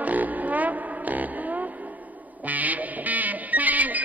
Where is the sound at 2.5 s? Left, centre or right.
Right.